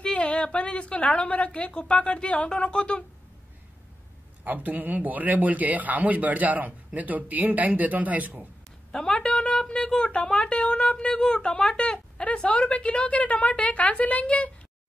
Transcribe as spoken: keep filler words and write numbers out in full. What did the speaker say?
है अपन ने जिसको लाड़ों में रख के कुप्पा कर दिया, ऑटो नको तुम। अब तुम बोल रहे बोल के खामोश बैठ जा रहा हूँ, नहीं तो तीन टाइम देता था इसको। टमाटे होना अपने को, टमाटे होना अपने को, टमाटे। अरे सौ रुपए किलो के टमाटे कहाँ से लेंगे?